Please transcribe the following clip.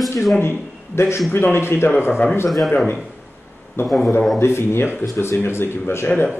Ce qu'ils ont dit. Dès que je suis plus dans les critères de Chachamim, ça devient permis. Donc on va d'abord définir qu'est-ce que c'est Mirzek Vachel et après.